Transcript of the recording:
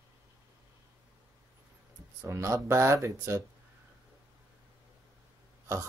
So not bad, it's at